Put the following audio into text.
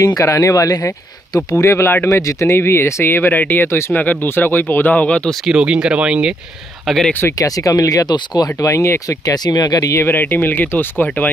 कराने वाले हैं। तो पूरे प्लाट में जितनी भी, जैसे ये वैरायटी है तो इसमें अगर दूसरा कोई पौधा होगा तो उसकी रोगिंग करवाएंगे। अगर 181 का मिल गया तो उसको हटवाएंगे, 181 में अगर ये वैरायटी मिल गई तो उसको हटवाएंगे।